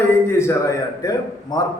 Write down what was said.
ఏం చేశారయ్యా అంటే మార్పు.